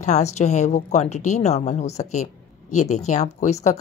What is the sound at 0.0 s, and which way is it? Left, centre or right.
Speech, left.